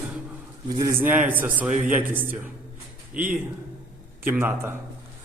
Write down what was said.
Відрізняються своєю якістю. І кімната.